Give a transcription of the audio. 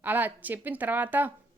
అలా చెప్పిన తర్వాత.